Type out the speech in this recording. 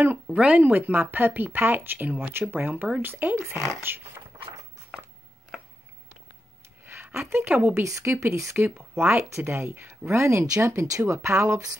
Run with my puppy Patch and watch a brown bird's eggs hatch. I think I will be Scoopity Scoop white today. Run and jump into a pile of